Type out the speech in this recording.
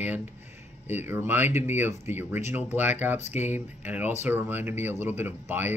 It reminded me of the original Black Ops game, and it also reminded me a little bit of